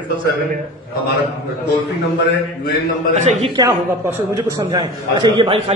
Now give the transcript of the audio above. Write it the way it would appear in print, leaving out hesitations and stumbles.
777 हमारा toll free number है, UAN number है। अच्छा, ये क्या होगा प्रोसेस, मुझे कुछ समझाएं। अच्छा, ये भाई।